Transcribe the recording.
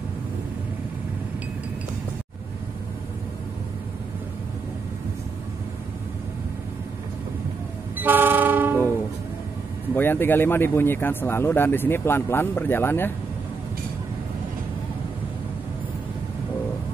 Tuh, semboyan 35 dibunyikan selalu dan di sini pelan-pelan berjalan ya. Tuh.